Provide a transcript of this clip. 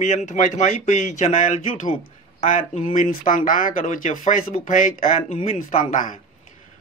មានថ្មីថ្មីពី Channel YouTube Admin Standard ក៏ដូចជា Facebook Page Admin Standard។